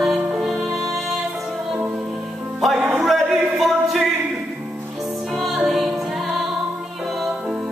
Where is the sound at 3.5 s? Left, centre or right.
Centre.